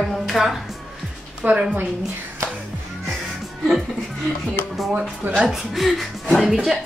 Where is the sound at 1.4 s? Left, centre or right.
Right.